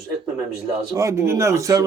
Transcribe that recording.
Etmememiz lazım. Hadi dinledik.